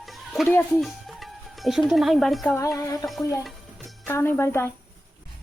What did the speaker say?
কোটে আছিস? এই সময় তো নাই বাড়িত কাউ, আয়, আয়, আয়, টক করি আয়। কাউ নাই বাড়িত, আয়।